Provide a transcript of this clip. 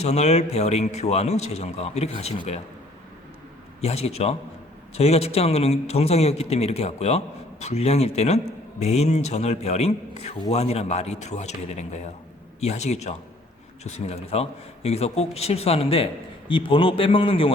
저널 베어링 교환 후 재점검 이렇게 가시는 거예요. 이해하시겠죠? 저희가 측정한 거는 정상이었기 때문에 이렇게 갔고요. 불량일 때는 메인 저널 베어링 교환이란 말이 들어와 줘야 되는 거예요. 이해하시겠죠? 좋습니다. 그래서 여기서 꼭 실수하는데 이 번호 빼먹는 경우가.